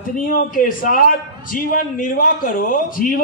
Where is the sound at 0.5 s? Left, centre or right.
Left.